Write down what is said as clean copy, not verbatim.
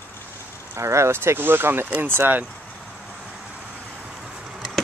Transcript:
Alright, let's take a look on the inside.